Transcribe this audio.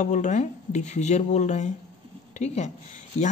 बोल रहे हैं, डिफ्यूजर बोल रहे हैं, ठीक है। यहाँ।